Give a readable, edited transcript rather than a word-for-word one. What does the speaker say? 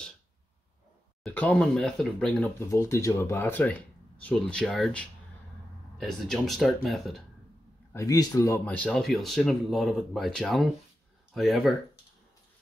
The common method of bringing up the voltage of a battery so it'll charge is the jumpstart method. I've used it a lot myself, you'll see a lot of it in my channel. However,